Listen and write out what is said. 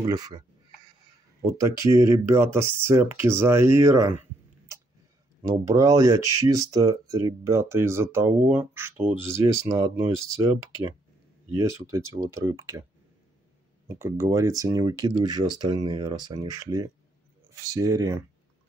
Иероглифы. Вот такие, ребята, сцепки Заира. Но брал я чисто, ребята, из-за того, что вот здесь на одной сцепке есть вот эти вот рыбки. Ну, как говорится, не выкидывать же остальные, раз они шли в серии.